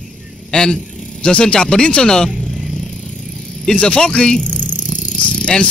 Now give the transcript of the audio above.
And the Sơn Trà Peninsula in the foggy and.